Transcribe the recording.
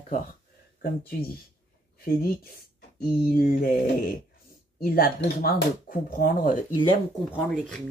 D'accord, comme tu dis. Félix, il a besoin de comprendre, il aime comprendre les criminels.